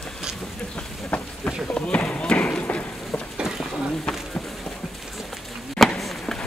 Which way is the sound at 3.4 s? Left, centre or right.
Centre.